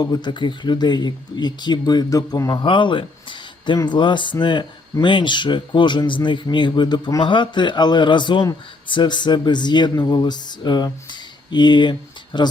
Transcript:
Би таких людей, які би допомагали, тим, власне, менше кожен з них міг би допомагати, але разом це все би з'єднувалось і разом.